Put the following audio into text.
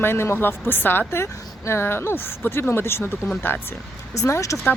Сімейний могла вписати ну, в потрібну медичну документацію. Знаю, що в